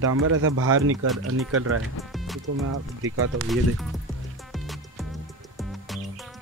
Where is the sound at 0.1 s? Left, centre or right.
Right.